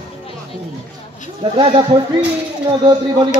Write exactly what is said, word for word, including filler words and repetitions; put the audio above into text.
Lagrada for three. No good. Rebound.